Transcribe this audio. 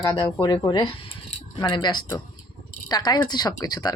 টাকা দাও করে করে মানে ব্যস্ত, টাকাই হচ্ছে সব কিছু তার।